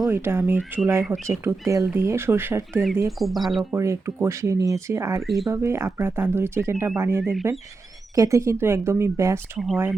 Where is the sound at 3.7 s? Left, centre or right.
Right.